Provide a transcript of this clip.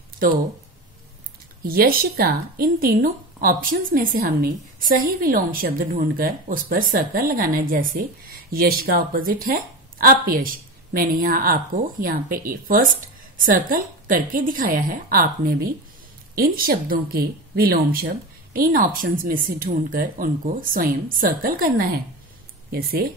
तो यश का इन तीनों ऑप्शंस में से हमने सही विलोम शब्द ढूंढकर उस पर सर्कल लगाना है। जैसे यश का ऑपोजिट है अपयश। मैंने यहाँ आपको यहाँ पे फर्स्ट सर्कल करके दिखाया है। आपने भी इन शब्दों के विलोम शब्द इन ऑप्शंस में से ढूंढकर उनको स्वयं सर्कल करना है। जैसे।